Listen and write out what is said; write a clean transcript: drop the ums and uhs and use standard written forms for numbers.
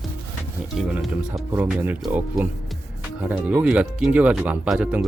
이거는 좀 사포로 면을 조금 갈아야 돼. 여기가 낑겨 가지고 안 빠졌던.